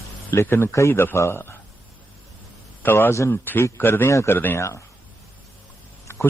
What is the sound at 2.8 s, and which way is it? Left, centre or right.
Speech, left.